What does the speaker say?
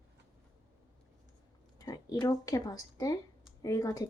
자, 이렇게 봤을 때 여기가